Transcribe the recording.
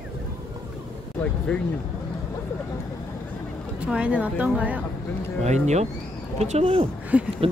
Like very new. 와인은 어떤가요? 와인이요? 괜찮아요.